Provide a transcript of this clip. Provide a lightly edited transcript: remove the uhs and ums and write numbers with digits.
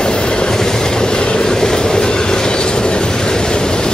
(no speech)